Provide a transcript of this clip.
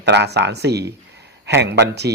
ตราสาร 4 แห่งบัญชี